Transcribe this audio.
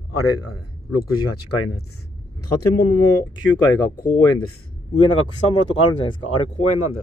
あれ、68階のやつ。建物の9階が公園です。上なんか草むらとかあるんじゃないですか。あれ公園なんだよ。